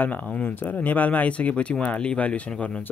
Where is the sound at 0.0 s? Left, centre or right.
Left.